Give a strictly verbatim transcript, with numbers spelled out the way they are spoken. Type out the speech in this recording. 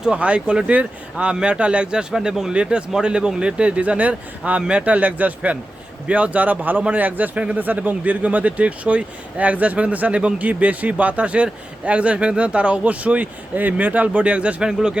High কোয়ালিটির metal exhaust fan এবং latest model এবং লেটেস্ট ডিজাইনের metal exhaust fan. Viewers, যারা ভালো মানের এক্সজস্ট ফ্যান কিনতে চান এবং দীর্ঘমেয়াদী টেকসই এক্সজস্ট ফ্যান কিনতে চান এবং কি বেশি বাতাসের এক্সজস্ট ফ্যান কিনতে চান, তারা অবশ্যই এই metal body exhaust ফ্যানগুলো।